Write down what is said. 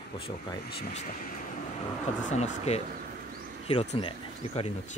ご紹介しました。上総介広常ゆかりの地。